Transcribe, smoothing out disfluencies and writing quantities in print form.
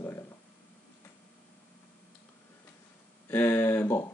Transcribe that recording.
Bon.